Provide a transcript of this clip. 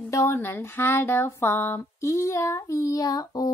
MacDonald had a farm, E-I-E-I-O.